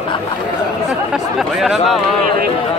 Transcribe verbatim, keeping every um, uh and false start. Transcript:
Il y a la marre, hein.